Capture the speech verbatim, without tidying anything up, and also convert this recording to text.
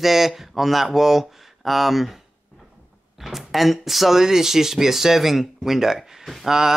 There on that wall. Um, and so this used to be a serving window. Uh,